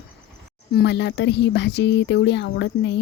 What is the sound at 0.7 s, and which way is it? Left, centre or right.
Speech, left.